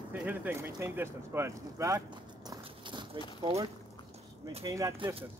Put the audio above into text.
Here's the thing, maintain distance. Go ahead, move back, reach forward, maintain that distance.